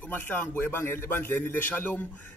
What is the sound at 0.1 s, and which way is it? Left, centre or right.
A man's voice, left.